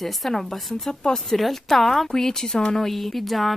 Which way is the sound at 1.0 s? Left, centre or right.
Centre.